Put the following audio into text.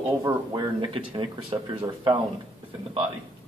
Over where nicotinic receptors are found within the body.